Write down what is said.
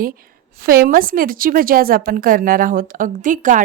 Famous मिरची भजी आज आपण करणार आहोत. अगदी.